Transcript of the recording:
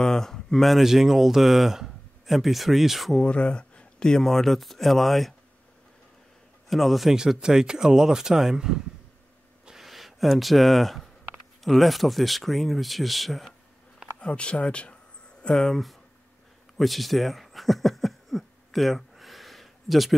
Managing all the MP3s for dmr.li and other things that take a lot of time. And left of this screen, which is outside, which is there, there, just